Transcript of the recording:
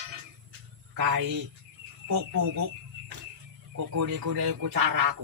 Kay pukpukok. Kukunin ko na yung kutsara ko.